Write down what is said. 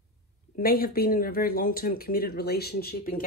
May have been in a very long-term committed relationship,